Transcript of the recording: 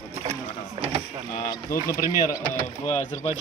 Ну вот, например, в Азербайджане.